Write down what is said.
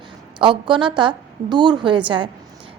অজ্ঞানতা দূর হয়ে যায়।